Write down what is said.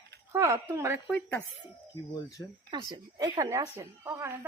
হ্যাঁ, তোমারে কইতাছি। কি বলছেন? আসেন, এখানে আসেন, ওখানে।